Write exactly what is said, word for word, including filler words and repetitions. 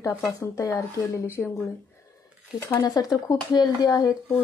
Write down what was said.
पिठापासून तयार केलेले शेंगुळे हे खाण्यासाठी तर खूप हेल्दी आहेत.